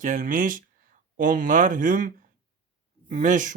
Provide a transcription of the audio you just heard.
Gelmiş. Onlar hüm.